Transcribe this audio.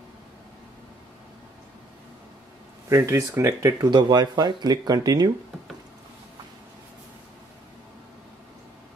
Printer is connected to the Wi-Fi. Click continue.